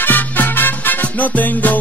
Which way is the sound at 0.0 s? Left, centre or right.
Left.